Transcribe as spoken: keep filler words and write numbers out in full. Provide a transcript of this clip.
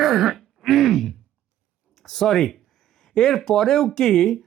Sorry, এর পরেও কি?